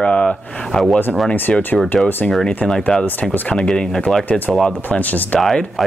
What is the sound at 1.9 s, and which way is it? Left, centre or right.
Speech, left.